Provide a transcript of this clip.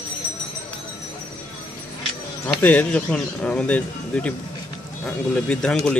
হাতের যখন আমাদের দুইটি আঙ্গুলে বৃদ্ধাঙ্গুলি।